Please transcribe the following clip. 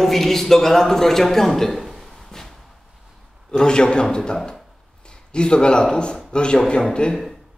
Mówi list do Galatów, rozdział 5. Rozdział 5, tak. List do Galatów, rozdział 5.